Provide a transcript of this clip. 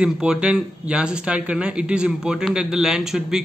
Important, यहाँ से start करना है। It is important that the land should be